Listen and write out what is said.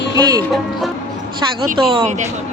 কি স্বাগতম।